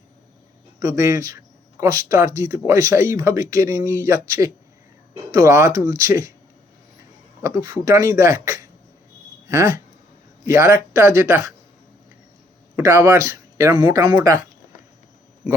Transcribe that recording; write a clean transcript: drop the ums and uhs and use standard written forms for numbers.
তোদের কষ্টার্জিত পয়সা এইভাবে কেড়ে নিয়ে যাচ্ছে, তোলা তুলছে, কত ফুটানি দেখ। হ্যাঁ, আর একটা যেটা, ওটা আবার এরা মোটা মোটা।